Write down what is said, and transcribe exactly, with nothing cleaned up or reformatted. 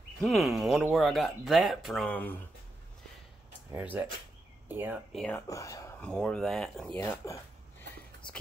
Hmm, wonder where I got that from. There's that. Yeah, yeah. More of that. Yeah. Let's keep